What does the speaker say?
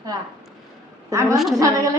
কোনো অনুষ্ঠানে।